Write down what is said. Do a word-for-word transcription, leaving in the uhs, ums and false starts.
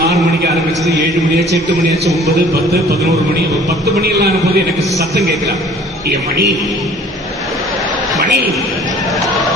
ஆறு மணிக்கு ஆரம்பிச்சது, ஏழு மணியாச்சு, எட்டு மணியாச்சு, ஒன்பது, பத்து, பதினோரு மணி, ஒரு பத்து மணி எல்லாம் ஆகும்போது எனக்கு சத்தம் கேட்கலாம். ஏ மணி, மணி.